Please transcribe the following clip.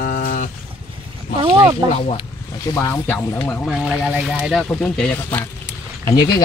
Một đây cũng lâu rồi. Chú ba ông trồng để mà ông ăn lai gai đó cô chú anh chị và các bạn. Hình như cái.